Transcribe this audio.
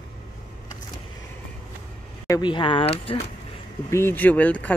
Here we have Bejewelled.